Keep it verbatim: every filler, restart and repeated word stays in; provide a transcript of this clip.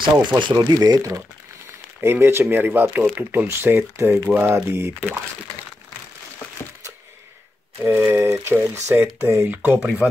Pensavo fossero di vetro e invece mi è arrivato tutto il set qua di plastica, eh, cioè il set, il coprifantasma.